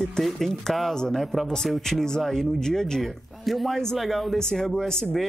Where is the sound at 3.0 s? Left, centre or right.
Centre.